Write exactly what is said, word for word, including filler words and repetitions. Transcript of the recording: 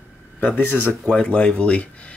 But this is a quite lively.